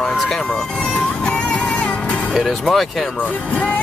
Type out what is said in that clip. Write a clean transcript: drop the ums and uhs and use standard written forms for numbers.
Ryan's camera. It is my camera.